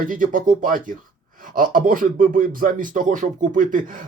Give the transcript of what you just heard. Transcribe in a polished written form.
Хотите покупать их. А може би ви б замість того, щоб купити